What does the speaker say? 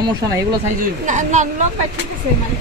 সমস্যা নাই, এগুলো সাইজ হইবে। না না, লম্বা ঠিক আছে। মানে।